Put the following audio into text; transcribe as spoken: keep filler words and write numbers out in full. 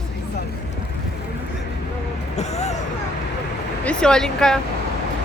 Веселенькая.